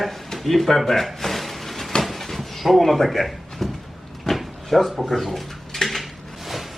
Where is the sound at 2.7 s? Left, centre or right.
Centre.